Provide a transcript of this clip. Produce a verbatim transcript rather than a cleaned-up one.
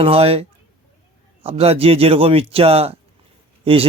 হয়। আপনার যে যেরকম ইচ্ছা এসে।